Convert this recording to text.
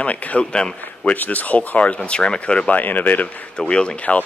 Coat them, which this whole car has been ceramic coated by Inovativ, the wheels and calipers.